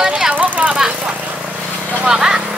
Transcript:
เนี่ย 6 รอบอ่ะ ออกอ่ะ